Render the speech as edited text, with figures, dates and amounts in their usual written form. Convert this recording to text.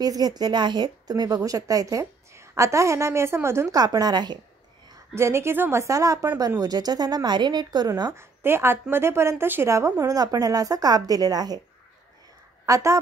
Piece घेतलेले आहेत, तुम्ही बघू शकता इथे. आता ह्यांना मी असं मधून कापणार आहे, जेणे की जो मसाला आपण बनवू ज्याच्यात ह्यांना मॅरिनेट करू ना ते आतमध्येपर्यंत शिरावं म्हणून आपण ह्याला असा काप दिलेला आहे. आता.